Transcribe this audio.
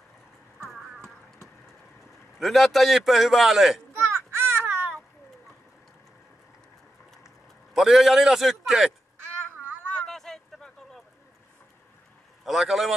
Nyt näyttää JP hyvälle. Paljon Janilla sykkeet. 173. Alkaa olemaan.